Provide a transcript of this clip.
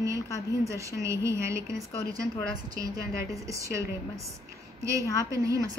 का भी इंसर्शन यही है, लेकिन इसका ओरिजिन थोड़ा सा चेंज है, that is ischial ramus. ये यहाँ पे नहीं मसल।